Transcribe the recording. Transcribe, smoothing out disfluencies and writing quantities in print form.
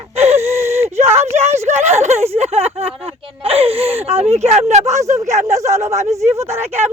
সব শেষ করে লাইছে। আমি কেমনে বাঁচুম, কেমনে চলুম, আমি জিফুতারা কেমনে?